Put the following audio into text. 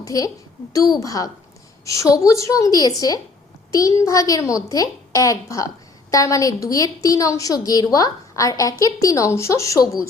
দু ভাগ। সবুজ রং দিয়েছে 3 ভাগের মধ্যে এক ভাগ, তার মানে 2-এর 3 অংশ গেরুয়া আর 1-এর 3 অংশ সবুজ।